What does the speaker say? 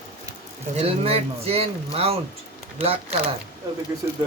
Helmet chain mount, black colour.